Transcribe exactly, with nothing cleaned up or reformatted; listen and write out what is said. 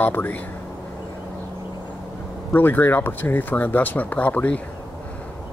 Property. Really great opportunity for an investment property.